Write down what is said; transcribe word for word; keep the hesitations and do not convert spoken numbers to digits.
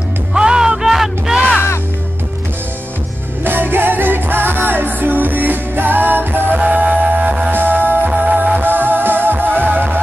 허간다! 날개를 탈 수 있다면.